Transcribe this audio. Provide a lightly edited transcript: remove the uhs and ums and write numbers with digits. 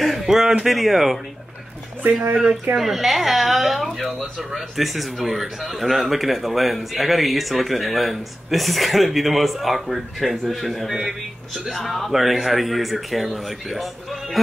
We're on video. Say hi to the camera. Hello. This is weird. I'm not looking at the lens. I got to get used to looking at the lens. This is going to be the most awkward transition ever. Learning how to use a camera like this.